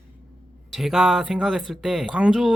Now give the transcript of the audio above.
제가 생각했을 때 광주.